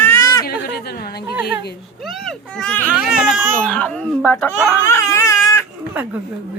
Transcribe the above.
Gigil ko dito naman, nanggigigil. Gusto ko niya manaplong. Bata ka.